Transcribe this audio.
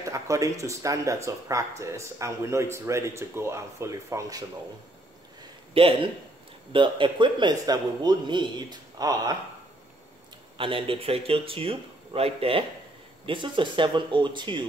According to standards of practice, and we know it's ready to go and fully functional. Then the equipments that we will need are an endotracheal tube right there. This is a 702.